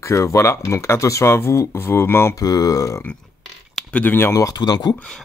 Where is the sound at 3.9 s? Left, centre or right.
Left.